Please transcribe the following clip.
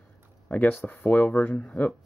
I guess the foil version. Oh,